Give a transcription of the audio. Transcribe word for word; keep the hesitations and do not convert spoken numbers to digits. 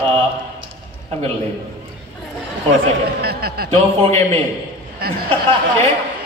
Uh, I'm gonna leave for a second. Don't forget me. Okay?